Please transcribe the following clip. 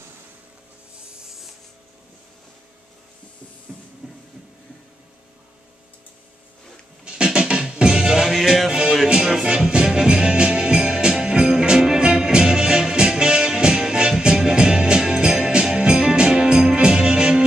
Donny Hathaway, Christmas.